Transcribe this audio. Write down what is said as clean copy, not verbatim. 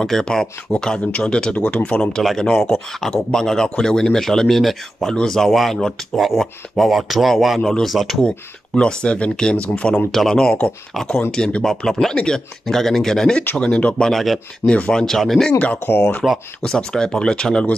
Yonke phaa uCavin Johnson ethetha ukuthi umfana omdala ke noko akokubanga kakhulu ewina imidlalo emine, waluza 1, wadraw 1, waluza 2 kuloo 7 games kumfana omdala. Noko akho nto imbi baphulaphula. Nani ke ningake ningene nitsho ke nento yokubana ke niva njani, ningakhohlwa usubscribe kule channel.